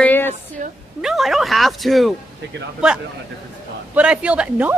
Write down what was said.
No, I don't have to. Take it off and put it on a different spot. But I feel bad. No,